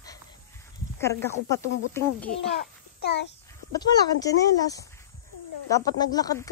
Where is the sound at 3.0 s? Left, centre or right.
Left.